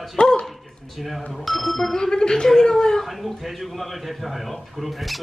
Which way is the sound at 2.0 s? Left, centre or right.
Left.